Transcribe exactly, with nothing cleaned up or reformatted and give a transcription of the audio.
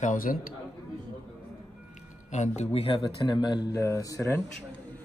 Thousand, and we have a ten milliliter uh, syringe.